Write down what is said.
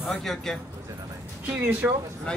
Okay. Here you show.